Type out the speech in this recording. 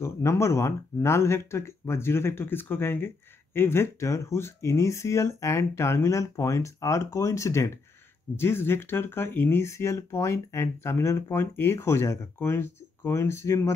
तो number 1, null vector व zero vector किसको कहेंगे? A vector whose initial and terminal points are coincident. जिस वेक्टर का initial point and terminal point एक हो जाएगा, कोइंसिडेंट।